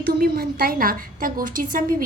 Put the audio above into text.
तुम्ही म्हणताय ना त्या गोष्टीचा मी.